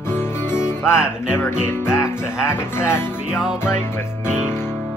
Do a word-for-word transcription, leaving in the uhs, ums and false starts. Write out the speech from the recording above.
If I never get back to Hackensack, be alright with me.